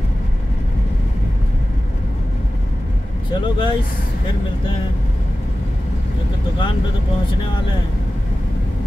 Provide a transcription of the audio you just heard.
चलो गाइस फिर मिलते हैं, क्योंकि दुकान पे तो पहुंचने वाले हैं।